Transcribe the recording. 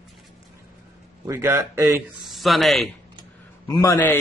We got a Sunny Money.